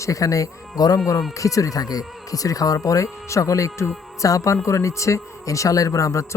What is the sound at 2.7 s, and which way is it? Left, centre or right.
Speech, left.